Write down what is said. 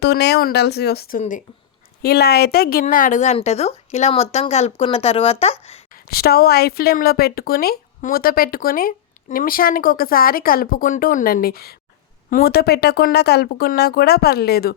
ఉండాల్సి వస్తుంది. ఇలా అయితే గిన్నె అడుగు అంటదు. ఇలా మొత్తం కలుపుకున్న తర్వాత స్టవ్ హై ఫ్లేమ్లో పెట్టుకుని మూత పెట్టుకుని నిమిషానికి ఒకసారి కలుపుకుంటూ ఉండండి. మూత పెట్టకుండా కలుపుకున్నా కూడా పర్లేదు.